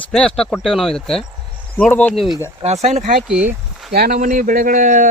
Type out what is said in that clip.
Spray ಅಷ್ಟ ಕೊಟ್ಟೇವೆ ನಾವು ಇದಕ್ಕೆ. ನೋಡ್ಬೋದು ನೀವು ಈಗ ರಾಸಾಯನಿಕ ಹಾಕಿ ಯಾವ ನಮೂನಿ ಬೆಳೆಗಳ.